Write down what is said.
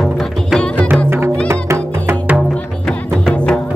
बगिया न शोभे दीदी, बगिया नी।